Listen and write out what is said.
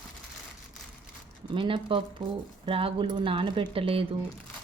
మినపప్పు, రాగులు నానబెట్టలేదు.